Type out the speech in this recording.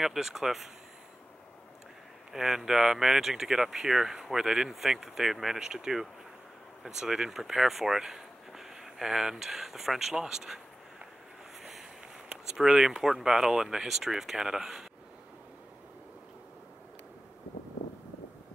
Up this cliff and managing to get up here where they didn't think that they had managed to do, and so they didn't prepare for it, and the French lost. It's a really important battle in the history of Canada.